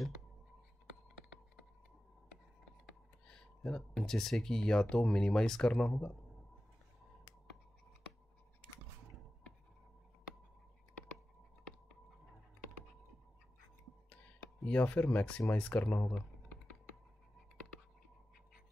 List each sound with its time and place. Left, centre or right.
2.9 s speech: centre
14.7 s speech: left